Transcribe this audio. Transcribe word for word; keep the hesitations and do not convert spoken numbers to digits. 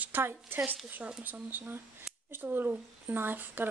Tight, test the sharpness on this knife. Just a little knife, got a